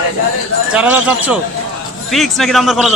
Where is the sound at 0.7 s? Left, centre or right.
Centre.